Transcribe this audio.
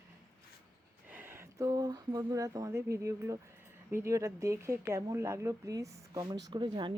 তো বন্ধুরা, তোমাদের ভিডিওটা দেখে কেমন লাগলো প্লিজ কমেন্টস করে জানিও।